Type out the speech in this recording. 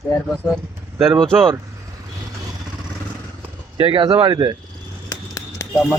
1.5 বছর। 1.5 বছর। কে কে আছে বাড়িতে? আমার।